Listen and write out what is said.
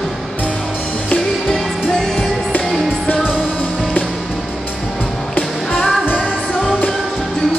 The DJ's playing the same song. I had so much to do.